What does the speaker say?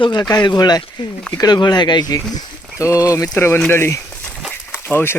तो का काय घोडा आहे इकडे, घोडा आहे काय की. तो मित्रमंडळी पाहू शकता.